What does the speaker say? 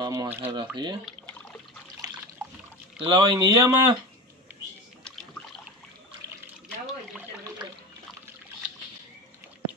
Vamos a hacer así. La vainilla más. Ya voy, ya.